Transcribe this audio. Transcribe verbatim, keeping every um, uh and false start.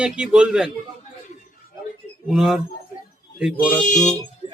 কি বলবেন? ওনার এই বরাদ্দ।